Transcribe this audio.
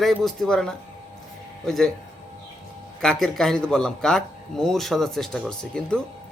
বুঝতে পারে না। ওই যে কাকের কাহিনী তো বললাম, কাক ময়ূর সাজার চেষ্টা করছে, কিন্তু